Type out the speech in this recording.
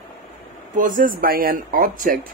possessed by an object.